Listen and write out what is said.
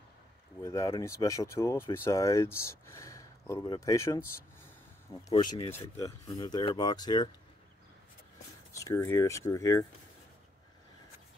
without any special tools besides a little bit of patience. Of course, you need to remove the air box here. Screw here, screw here.